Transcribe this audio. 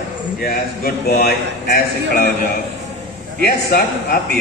Yes, good boy, ऐसे खड़ा हो जाओ। यस सर, आप भी।